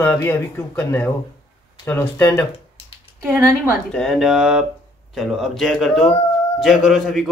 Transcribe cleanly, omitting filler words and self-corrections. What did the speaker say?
अभी अभी क्यों करना है वो? चलो स्टैंड अप, कहना नहीं मानती। Stand up. चलो अब जय कर दो, जय करो सभी को।